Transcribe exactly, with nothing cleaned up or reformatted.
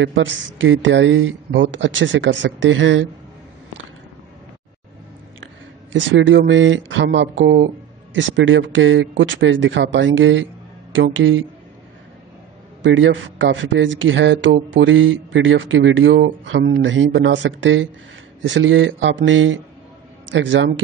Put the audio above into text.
Papers की तैयारी बहुत अच्छे से कर सकते हैं। इस वीडियो में हम आपको इस P D F के कुछ पेज दिखा पाएंगे, क्योंकि P D F काफ़ी पेज की है तो पूरी P D F की वीडियो हम नहीं बना सकते, इसलिए आपने एग्ज़ाम की।